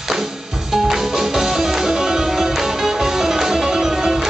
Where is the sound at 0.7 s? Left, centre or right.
Centre.